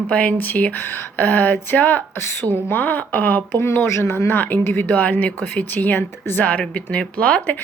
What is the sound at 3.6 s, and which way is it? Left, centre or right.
Speech, left.